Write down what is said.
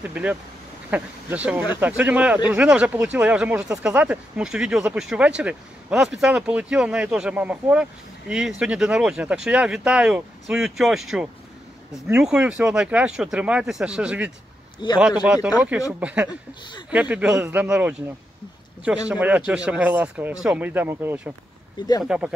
Білет дешево в літак. Сьогодні моя дружина вже полетіла, я вже можу це сказати, тому що відео запущу ввечері. Вона спеціально полетіла, в неї теж мама хвора, і сьогодні день народження. Так що я вітаю свою тещу з днюхою, всього найкращого, тримайтеся, ще живіть Я теж багато-багато років, щоб happy birthday, з днем народження. Теща моя, теща моя ласкава. Все, ми йдемо, коротше. Ідемо. Пока-пока.